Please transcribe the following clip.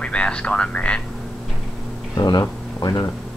Mask on a man. I don't know. Why not?